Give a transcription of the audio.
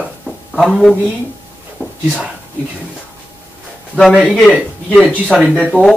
갑목이 지살 이렇게 됩니다. 그 다음에 이게 지살인데 또